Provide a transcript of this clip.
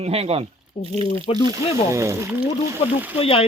แห้งก่อน โอ้โหปลาดุกเลยบอก โอ้โหดูปลาดุกตัวใหญ่